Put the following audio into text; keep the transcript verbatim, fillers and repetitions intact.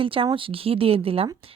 চামচ ঘি দিয়ে দিলাম।